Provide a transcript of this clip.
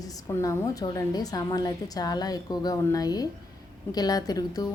తీసుకున్నాము. చూడండి, సామాన్లు అయితే చాలా ఎక్కువగా ఉన్నాయి. ఇంక ఇలా తిరుగుతూ.